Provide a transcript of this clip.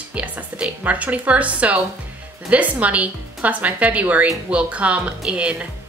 Yes, that's the date, March 21st. So this money plus my February will come in